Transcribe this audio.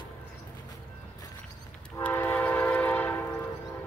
(no speech)